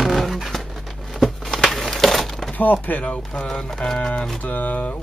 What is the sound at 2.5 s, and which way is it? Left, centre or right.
Speech, left.